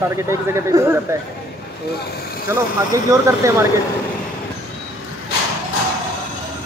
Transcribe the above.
Target एक जगह पे भी हो जाता है। तो चलो आगे की ओर करते हैं मार्केट।